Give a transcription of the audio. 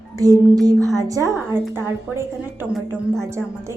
ভেন্ডি ভাজা, আর তারপরে এখানে টমেটো ভাজা আমাদের।